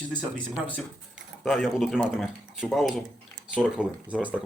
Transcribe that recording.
68 градусів. Та я буду триматиме цю паузу 40 хвилин. Зараз так.